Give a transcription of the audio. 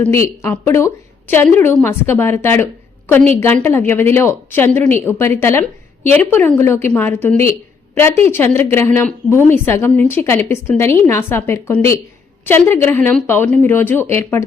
అప్పుడు చంద్రుడు మసకబారుతాడు. కొన్ని గంటల వ్యవధిలో చంద్రుని ఉపరితలం ఎరుపు రంగులోకి మారుతుంది. ప్రతి చంద్రగ్రహణం భూమి సగం నుంచి కనిపిస్తుందని నాసా పేర్కొంది. చంద్రగ్రహణం పౌర్ణమి రోజు ఏర్పడుతుంది.